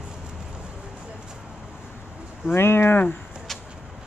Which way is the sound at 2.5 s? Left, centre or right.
Left.